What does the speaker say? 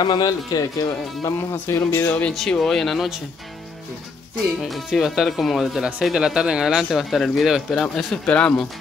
Manuel, que vamos a subir un video bien chivo hoy en la noche. Sí. Sí, va a estar como desde las 6 de la tarde en adelante va a estar el video. Esperamos, eso esperamos.